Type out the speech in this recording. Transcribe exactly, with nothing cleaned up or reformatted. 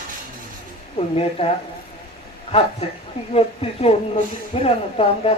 ওই মেয়েটা খাচ্ছে, কি করতেছে অন্য দিক ফেরানো তো আমরা।